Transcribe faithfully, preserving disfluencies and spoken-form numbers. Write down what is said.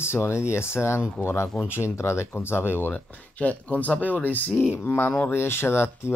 Di essere ancora concentrata e consapevole. Cioè, consapevole sì, ma non riesce ad attivare.